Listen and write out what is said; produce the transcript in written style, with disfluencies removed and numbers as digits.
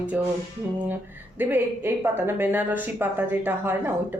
দেখবে এই পাতা না, বেনারসি পাতা যেটা হয় না, ওইটা।